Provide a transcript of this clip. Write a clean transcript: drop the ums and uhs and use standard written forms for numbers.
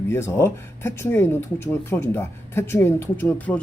위해서 태충에 있는 통증을 풀어준다. 태충에 있는 통증을 풀어준다.